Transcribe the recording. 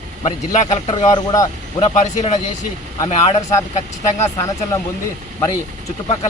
మరి జిల్లా కలెక్టర్ గారు కూడా పునఃపరిశీలన చేసి ఆమె ఆర్డర్స్ ఆపి ఖచ్చితంగా స్థానచలనం పొంది మరి చుట్టుపక్కల.